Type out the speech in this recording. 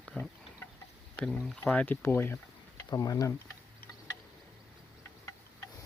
ก็ เป็นควายที่ป่วยครับ ประมาณนั้น